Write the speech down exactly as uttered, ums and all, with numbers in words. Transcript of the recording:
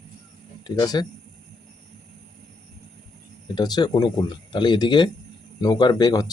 ঠিক আছে, এটা হচ্ছে অনুকূল। তাহলে এদিকে নৌকার বেগ হচ্ছে।